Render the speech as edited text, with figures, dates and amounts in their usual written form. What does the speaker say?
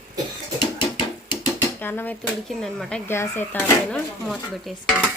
అన్నం అయితే ఉడికిందనమాట. గ్యాస్ అయితే ఆపాను, మూత పెట్టేసుకున్నాను.